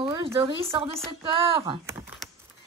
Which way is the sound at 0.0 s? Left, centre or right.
Centre.